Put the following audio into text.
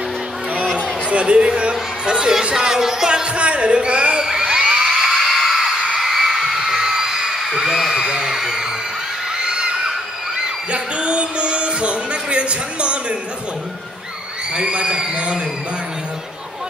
ก็สวัสดีนะครับ ขอเสียงชาวบ้านค่ายหน่อยด้วยครับ สุดยอดสุดยอดจริงครับ อยากดูมือของนักเรียนชั้นม.1 ครับผม ใครมาจากม.1 บ้างนะครับ